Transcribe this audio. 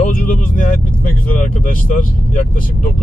Yolculuğumuz nihayet bitmek üzere arkadaşlar. Yaklaşık 9